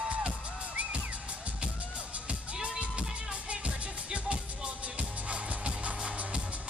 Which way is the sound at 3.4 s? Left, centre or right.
Right.